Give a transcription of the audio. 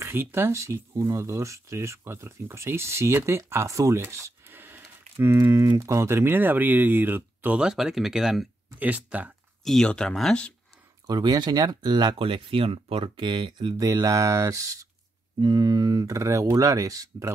Rojitas y 1, 2, 3, 4, 5, 6, 7 azules. Cuando termine de abrir todas, ¿vale? Que me quedan esta y otra más, os voy a enseñar la colección, porque de las regulares,